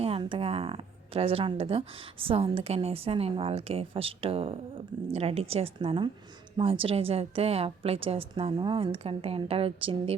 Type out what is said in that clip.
అంతగా ప్రెజర్ ఉండదు. సో అందుకనేసి నేను వాళ్ళకి ఫస్ట్ రెడీ చేస్తున్నాను. మాయిశ్చరైజర్ అయితే అప్లై చేస్తున్నాను, ఎందుకంటే ఎంటర్ వచ్చింది.